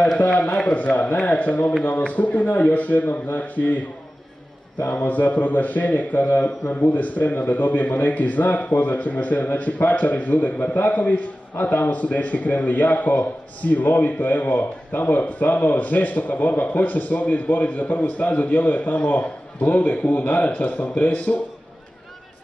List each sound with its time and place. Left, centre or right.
0.6 s a man's voice: left
5.0 s speech: left
11.5 s a man's voice: left